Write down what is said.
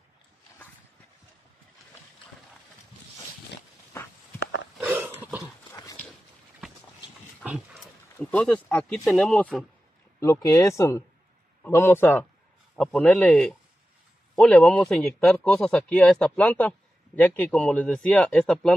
Entonces aquí tenemos lo que es, vamos a ponerle o le vamos a inyectar cosas aquí a esta planta, ya que como les decía, esta planta